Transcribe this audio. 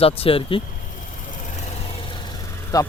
যাচ্ছি আর কি। তো।